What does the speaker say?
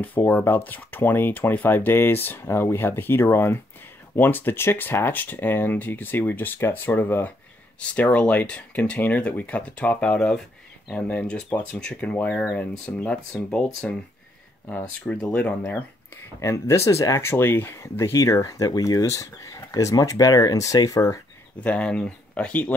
For about 20, 25 days, we had the heater on. Once the chicks hatched, and you can see we've just got sort of a Sterilite container that we cut the top out of, and then just bought some chicken wire and some nuts and bolts and screwed the lid on there. And this is actually the heater that we use. Is much better and safer than a heat.